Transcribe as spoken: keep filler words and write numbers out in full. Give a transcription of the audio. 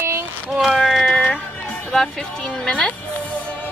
For about fifteen minutes.